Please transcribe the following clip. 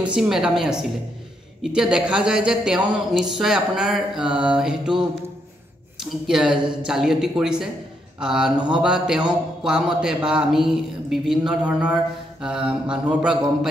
ৰিমচিম মেডামে আছিলে। এতিয়া দেখা যায় যে তেওঁ নিশ্চয় আপোনাৰ সেইটো জালিয়াতি কৰিছে, নহবা তেওঁ কোৱা মতে বা আমি বিভিন্ন ধৰণৰ মানুহৰ পৰা গম পাইছোঁ।